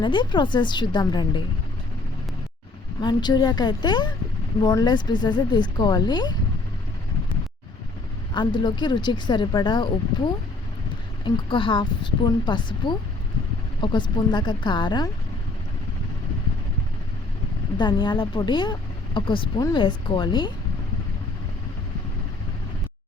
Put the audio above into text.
అనేది ప్రాసెస్ చూద్దాం రండి. మంచూరియాకైతే బోన్లెస్ పీసెస్ తీసుకోవాలి. అందులోకి రుచికి సరిపడా ఉప్పు, ఇంకొక హాఫ్ స్పూన్ పసుపు, ఒక స్పూన్ దాకా కారం, ధనియాల పొడి ఒక స్పూన్ వేసుకోవాలి.